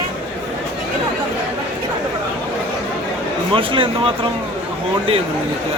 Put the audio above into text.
Emotionally എന്തുമാത്രം haunt ചെയ്യുന്നു നിങ്ങൾക്ക്?